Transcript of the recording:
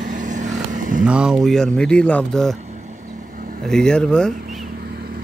Now we are middle of the reservoir.